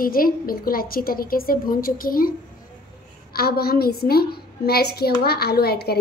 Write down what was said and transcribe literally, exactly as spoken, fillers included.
चीज़ें बिल्कुल अच्छी तरीके से भून चुकी हैं। अब हम इसमें मैश किया हुआ आलू ऐड करेंगे।